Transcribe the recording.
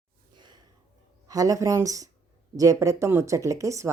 Hello friends, Jayaprada ముచ్చట్లకి.